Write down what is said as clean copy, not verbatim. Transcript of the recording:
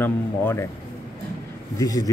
Model. This is the